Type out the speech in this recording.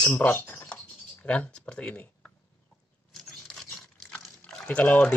Disemprot, kan, seperti ini. Jadi kalau di